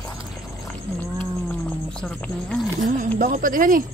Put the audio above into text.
Wow, sarap na yan. Bango pa din eh.